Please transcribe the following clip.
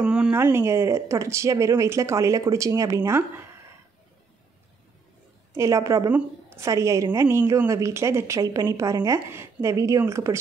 3 நாள் நீங்கள் தொடர்ச்சியாக வெறும் வயிற்றில் காலையில் குடிச்சிங்க அப்படின்னா எல்லா ப்ராப்ளமும் சரியாயிருங்க. நீங்களும் உங்கள் வீட்டில் இதை ட்ரை பண்ணி பாருங்கள். இந்த வீடியோ உங்களுக்கு பிடிச்சி.